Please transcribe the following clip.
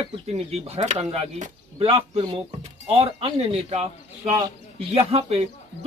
प्रतिनिधि भरत अनुरागी, ब्लॉक प्रमुख और अन्य नेता का यहाँ पे।